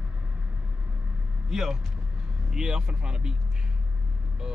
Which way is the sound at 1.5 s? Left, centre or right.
Centre.